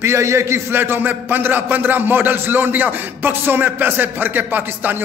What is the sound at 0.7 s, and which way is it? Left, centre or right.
Speech, right.